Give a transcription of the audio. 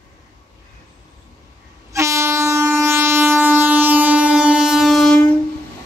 (no speech)